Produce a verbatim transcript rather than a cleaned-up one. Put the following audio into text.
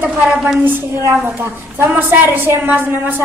Τα παραπανίσια γράμματα. Θα μας άρεσε εμάς να μας.